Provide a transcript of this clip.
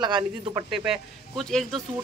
लगानी थी दुपट्टे पे, कुछ एक दो सूट।